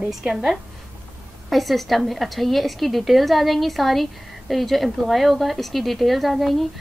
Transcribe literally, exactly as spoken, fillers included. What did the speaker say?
इसके अंदर इस सिस्टम में। अच्छा, ये इसकी डिटेल्स आ जाएंगी सारी, ये जो एम्प्लॉय होगा इसकी डिटेल्स आ जाएंगी।